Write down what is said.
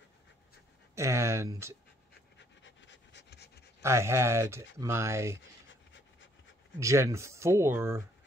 And I had my Gen 4